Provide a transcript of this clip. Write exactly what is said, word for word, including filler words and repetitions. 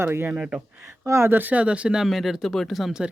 പറയുകയാണ് കേട്ടോ. അപ്പോൾ ആദർശ് ആദർശിന്റെ അമ്മേന്റെ അടുത്ത് പോയിട്ട് സംസാരിക്കും.